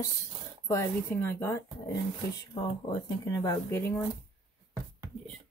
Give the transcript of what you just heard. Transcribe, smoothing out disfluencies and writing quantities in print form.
For everything I got, in case y'all are thinking about getting one.